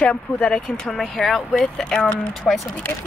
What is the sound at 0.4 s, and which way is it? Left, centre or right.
Speech, left.